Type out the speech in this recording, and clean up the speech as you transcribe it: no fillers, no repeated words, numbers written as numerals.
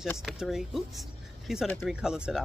Just the three. Oops. These are the three colors that I